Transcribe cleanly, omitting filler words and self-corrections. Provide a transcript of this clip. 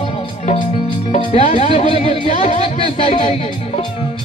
प्यार से बोलिए, प्यार से पेश आइए।